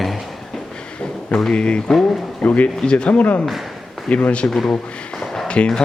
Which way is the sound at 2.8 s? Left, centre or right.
Left.